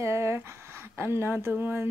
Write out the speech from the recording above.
I'm not the one.